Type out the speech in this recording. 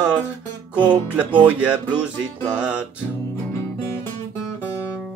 Koliko lepo je bluzit mlad.